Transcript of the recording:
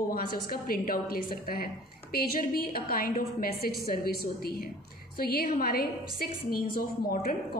वहाँ से उसका प्रिंट आउट ले सकता है। पेजर भी a kind of message service होती है। तो ये हमारे 6 means of modern.